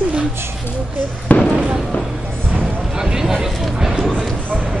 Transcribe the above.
Boot.